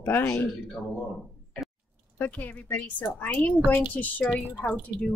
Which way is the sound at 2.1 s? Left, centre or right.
Left.